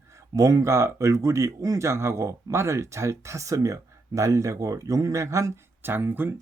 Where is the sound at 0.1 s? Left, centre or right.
Right.